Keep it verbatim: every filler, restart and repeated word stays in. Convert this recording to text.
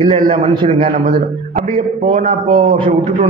இல்லை இல்லை மன்னிச்சிடுங்க, நம்ம வந்து அப்படியே போனால் போ விட்டுட்டோம்.